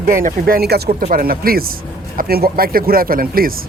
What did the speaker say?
বেআইনি, আপনি বেআইনি কাজ করতে পারেন না, প্লিজ আপনি বাইকটা ঘুরায় ফেলেন প্লিজ।